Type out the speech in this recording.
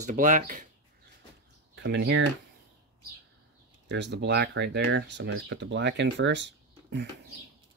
The black, come in here. There's the black right there. So I'm going to put the black in first.